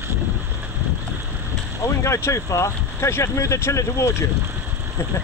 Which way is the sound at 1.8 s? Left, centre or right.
Left.